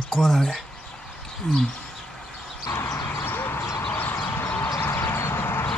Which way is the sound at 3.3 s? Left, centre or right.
Left.